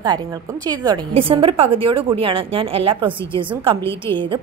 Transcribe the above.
കാര്യങ്ങൾക്കും ചെയ്തു തുടങ്ങി. ഡിസംബർ പകുതിയോട് കൂടിയാണ് ഞാൻ എല്ലാ പ്രൊസീജിയേഴ്സും കംപ്ലീറ്റ് ചെയ്ത്.